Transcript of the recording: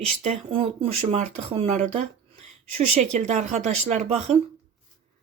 İşte unutmuşum artık onları da. Şu şekilde arkadaşlar bakın.